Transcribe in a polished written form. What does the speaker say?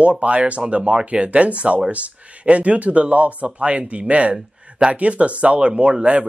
More buyers on the market than sellers, and due to the law of supply and demand, that gives the seller more leverage.